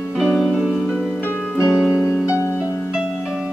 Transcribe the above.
(no speech)